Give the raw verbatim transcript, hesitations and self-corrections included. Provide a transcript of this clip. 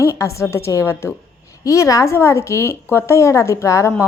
అశ్రద్ధ చేయవద్దు. ఈ రాశి వారికి కొత్త ఏడాది ప్రారంభం.